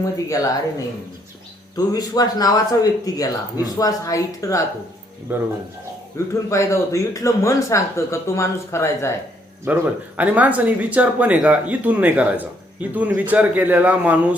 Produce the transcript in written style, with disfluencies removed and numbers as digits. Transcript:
मध्ये गेला. अरे नाही नाही. तो विश्वास नावाचा व्यक्ती गेला. विश्वास हा इथं राहतो. इथून फायदा होतो. इथलं मन सांगतं का तो माणूस खरायचा आहे. बरोबर. आणि माणसाने विचार पण आहे का इथून नाही करायचा. इथून विचार केलेला माणूस.